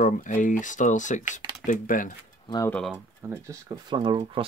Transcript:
From a Style 6 Big Ben loud alarm, and it just got flung across.